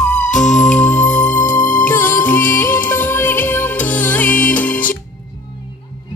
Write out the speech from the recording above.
Từ khi tôi yêu người.